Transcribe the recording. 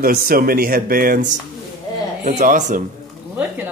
Those so many headbands. Yes. That's awesome. Look at